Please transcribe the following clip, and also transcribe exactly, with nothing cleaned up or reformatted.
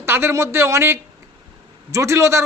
তাদের মধ্যে অনেক জটিলতা।